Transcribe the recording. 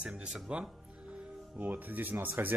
72. Вот здесь у нас хозяин.